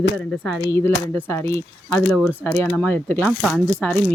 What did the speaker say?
இதில் ரெண்டு சாரீ, இதில் ரெண்டு சாரீ, அதில் ஒரு சாரீ, அந்த மாதிரி எடுத்துக்கலாம். ஸோ 5 சாரீ.